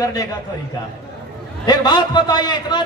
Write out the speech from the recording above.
करने का तरीका है। एक बात बताइए, इतना।